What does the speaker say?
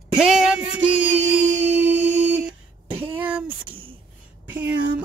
Pamski! Pamski. Pam.